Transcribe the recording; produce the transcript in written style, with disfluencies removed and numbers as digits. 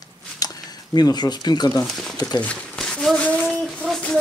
Минус, что спинка там такая. Можно их просто.